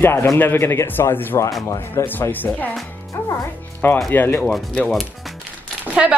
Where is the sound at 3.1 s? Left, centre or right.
Left.